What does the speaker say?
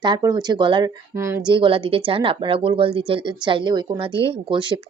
তারপর হচ্ছে গলার যে গলা দিতে চান আপনারা গোল গলা দিতে চাইলে ওই কোনা দিয়ে গোল শেপ।